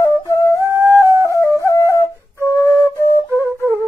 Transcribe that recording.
(no speech)